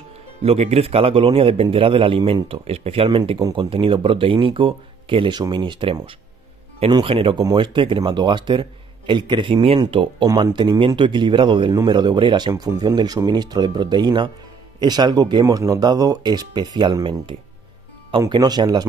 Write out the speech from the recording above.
Lo que crezca la colonia dependerá del alimento, especialmente con contenido proteínico, que le suministremos. En un género como este, Crematogaster, el crecimiento o mantenimiento equilibrado del número de obreras en función del suministro de proteína es algo que hemos notado especialmente. Aunque no sean las